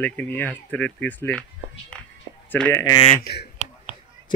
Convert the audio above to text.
लेकिन ये हंसते रहती है इसलिए। चलिए एंड।